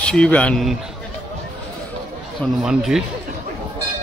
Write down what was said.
Shiva and Hanumanji.